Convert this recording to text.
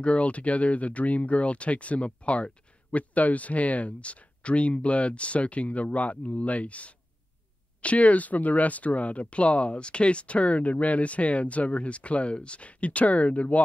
Girl together, the dream girl takes him apart. With those hands, dream blood soaking the rotten lace. Cheers from the restaurant, applause. Case turned and ran his hands over his clothes. He turned and walked.